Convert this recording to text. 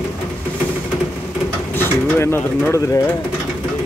ಶಿವು ಏನಾದ್ರು ನೋಡಿದ್ರೆ.